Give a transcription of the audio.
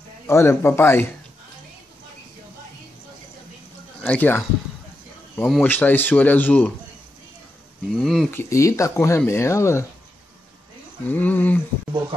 Olha, papai. Aqui, ó. Vamos mostrar esse olho azul. Ih, tá com remela. Boca.